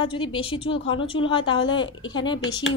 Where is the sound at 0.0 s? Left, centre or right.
Centre.